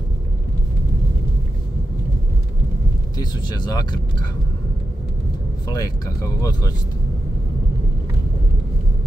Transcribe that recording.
Tisuće zakrpka, fleka, kako god hoćete.